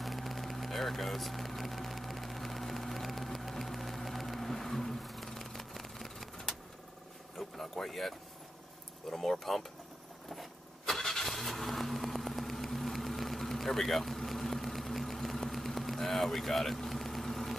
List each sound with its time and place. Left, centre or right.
0.0 s a sound: centre
9.1 s speech: centre
10.9 s vehicle: centre